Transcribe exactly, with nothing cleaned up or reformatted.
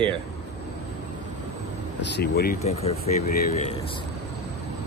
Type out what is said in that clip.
Here. Let's see, what do you think her favorite area is?